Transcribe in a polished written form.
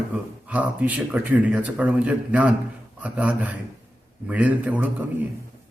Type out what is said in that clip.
हा अतिशय कठीण. याचं कारण म्हणजे ज्ञान अगाध आहे, मिळेल तेवढं कमी आहे.